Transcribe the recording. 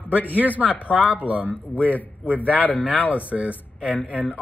But here's my problem with that analysis and